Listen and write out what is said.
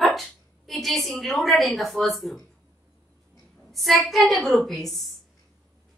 But it is included in the first group. Second group is